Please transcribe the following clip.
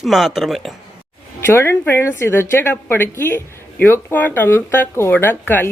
మాత్రమే. చూడండి ఫ్రెండ్స్, ఇది వచ్చేటప్పటికి యోక్ పార్ట్ అంతా కూడా.